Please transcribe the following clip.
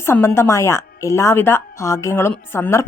സംബന്ധമായ എല്ലാവിധ ഭാഗ്യങ്ങളും.